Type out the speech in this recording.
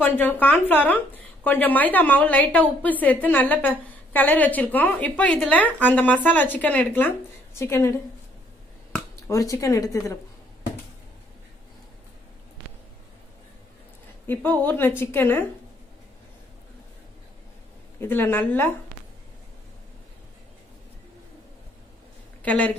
கொஞ்சம் கார்ன்ஃப்ளவரும் கொஞ்சம் மைதா மாவு லைட்டாக உப்பு சேர்த்து நல்லா கிளறி வச்சுருக்கோம். இப்போ இதில் அந்த மசாலா சிக்கன் எடுக்கலாம். சிக்கன் எடு, ஒரு சிக்கன் எடுத்து இதில். இப்போ ஊறின சிக்கனை இதில் நல்லா கிளறி.